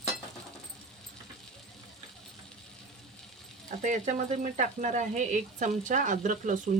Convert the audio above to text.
आता याच्यामध्ये मी टाकणार आहे 1 चमचा अद्रक लसूण.